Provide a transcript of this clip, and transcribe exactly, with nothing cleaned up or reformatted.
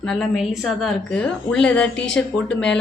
நல்லா மெல்லிசாக தான் இருக்குது. உள்ளே ஏதாவது டிஷர்ட் போட்டு மேலே.